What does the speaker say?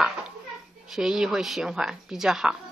血液会循环比较好。